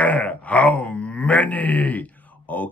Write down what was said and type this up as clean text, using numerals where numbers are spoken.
How many?